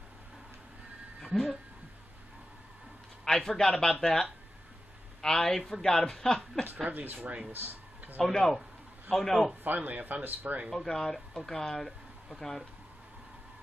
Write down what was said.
I forgot about that. I forgot about that. Let's grab these rings. Oh no. Oh no. Oh, finally, I found a spring. Oh god. Oh god. Oh god.